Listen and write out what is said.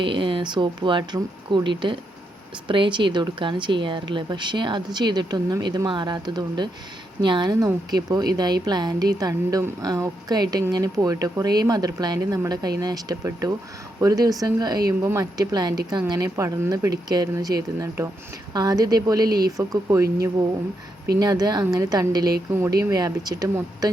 Soap വാട്ടറും കൂടിയിട്ട് spray ചെയ്ത് കൊടുക്കുകയാണ് ചെയ്യാറുള്ളത്. പക്ഷേ അത് ചെയ്തിട്ടൊന്നും ഇത് മാറാത്തതുകൊണ്ട് ഞാൻ നോക്കിയപ്പോൾ ഇതായി പ്ലാന്റ് ഈ തണ്ടും ഒക്കെ ആയിട്ട് ഇങ്ങനെ പോയിട്ട് കുറേ മദർ പ്ലാന്റ് നമ്മുടെ കയ്യിൽ നിന്ന് നഷ്ടപ്പെട്ടു. ഒരു ദിവസം കഴിയുമ്പോൾ മറ്റ് പ്ലാന്റിക്ക് അങ്ങനെ പടർന്ന് പിടിക്കുകയായിരുന്നു ചെയ്തിരുന്നത് കേട്ടോ. ആദ്യം ഇതേപോലെ ലീഫൊക്കെ കൊഴിഞ്ഞു പോവും, പിന്നെ അത് അങ്ങനെ തണ്ടിലേക്കും കൂടിയും വ്യാപിച്ചിട്ട് മൊത്തം.